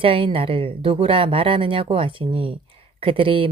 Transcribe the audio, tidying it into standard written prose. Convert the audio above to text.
인자인 나를 누구라 말하느냐고 하시니 그들이.